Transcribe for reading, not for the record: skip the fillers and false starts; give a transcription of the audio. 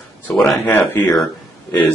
So what I have here is